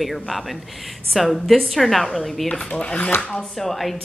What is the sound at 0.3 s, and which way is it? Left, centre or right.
A woman's voice, centre.